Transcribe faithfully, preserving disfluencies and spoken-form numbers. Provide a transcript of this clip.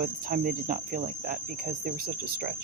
At the time they did not feel like that because they were such a stretch.